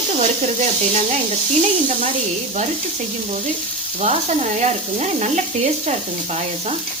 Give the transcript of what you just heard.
வறுக்கிறது அப்படின்னாங்க, இந்த திணை இந்த மாதிரி வறுத்து செய்யும்போது வாசனையாக இருக்குங்க, நல்ல டேஸ்ட்டாக இருக்குங்க பாயசம்.